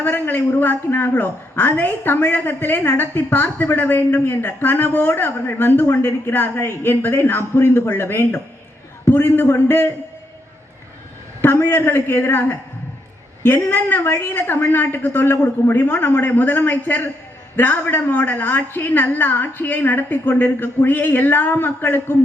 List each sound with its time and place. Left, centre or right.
0.0 s a woman's voice: left
11.4 s a woman's voice: left